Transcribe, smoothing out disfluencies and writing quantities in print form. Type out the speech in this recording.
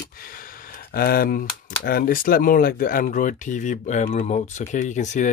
And it's like more like the Android TV remotes, okay? You can see that.